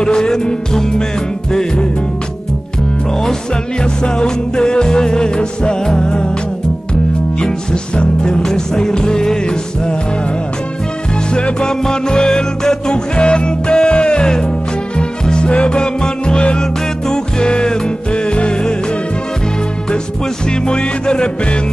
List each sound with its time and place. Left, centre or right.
0.0 s music: centre
3.8 s music: centre
7.7 s music: left
11.3 s music: left
20.4 s music: left